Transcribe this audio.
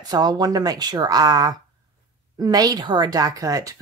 So I wanted to make sure I made her a die cut to